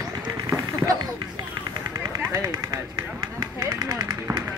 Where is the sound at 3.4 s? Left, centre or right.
Right.